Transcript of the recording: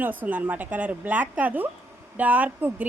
వస్తుంది అనమాట. Colour black కాదు, డార్క్ గ్రీన్.